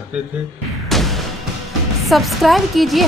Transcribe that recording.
थे। सब्सक्राइब कीजिए।